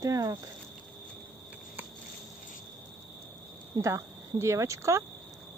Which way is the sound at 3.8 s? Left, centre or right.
Right.